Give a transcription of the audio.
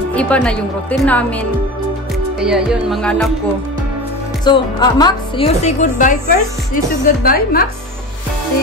Iba na yung routine namin. Kaya yun, mga anak ko. So, Max, you say goodbye first. You say goodbye, Max.